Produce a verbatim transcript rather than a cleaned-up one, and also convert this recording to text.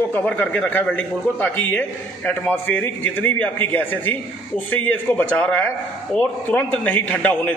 Cover करके रखा है वेल्डिंग पूल को, ताकि ये एटमॉस्फेरिक जितनी भी आपकी गैसें थी उससे ये इसको बचा रहा है और तुरंत नहीं ठंडा होने।